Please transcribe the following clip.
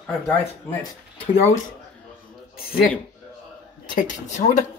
Alright guys, next Toyota. Take soda.